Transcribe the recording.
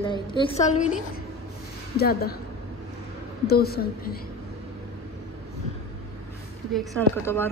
एक साल भी नहीं, ज़्यादा, 2 साल पहले, क्योंकि एक साल का तो बाहर।